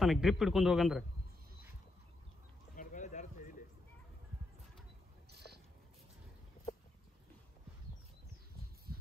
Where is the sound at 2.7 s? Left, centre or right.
Left.